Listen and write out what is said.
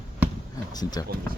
진짜.